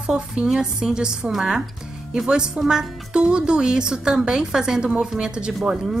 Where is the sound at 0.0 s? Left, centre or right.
Centre.